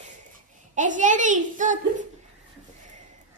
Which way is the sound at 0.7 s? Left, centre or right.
Right.